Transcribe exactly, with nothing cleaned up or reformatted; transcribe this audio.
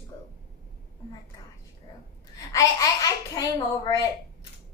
Go. Oh my gosh, girl. I, I, I came over it.